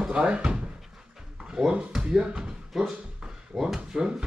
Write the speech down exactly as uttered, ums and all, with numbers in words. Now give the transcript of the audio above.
Drei und vier, gut. Und fünf.